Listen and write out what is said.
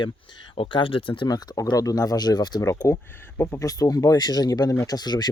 O każdy centymetr ogrodu na warzywa w tym roku, bo po prostu boję się, że nie będę miał czasu, żeby się